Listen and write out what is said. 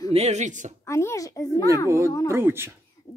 Ne žica. A nije, znam, nego ono, pruća.